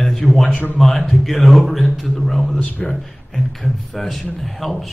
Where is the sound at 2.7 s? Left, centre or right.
Left.